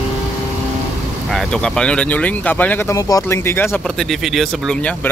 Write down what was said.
Nah, itu kapalnya udah nyuling, kapalnya ketemu Portlink 3 seperti di video sebelumnya.